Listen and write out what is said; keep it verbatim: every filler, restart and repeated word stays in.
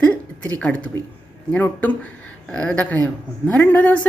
ഇത് ഇത്തിരി കടുത്തു പോയി. ഞാൻ ഒട്ടും ഇതൊക്കെ ഒന്നോ രണ്ടോ ദിവസം.